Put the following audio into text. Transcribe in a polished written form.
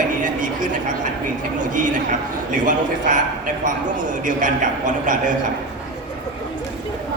นี้เนี่ยดีขึ้นนะครับผ่าน Green Technology นะครับหรือว่ารถไฟฟ้าในความร่วมมือเดียวกันกับ Warner Brother ครับ